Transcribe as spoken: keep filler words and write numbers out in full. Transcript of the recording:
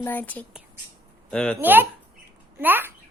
Çek. Niye? Evet Doruk. Ne?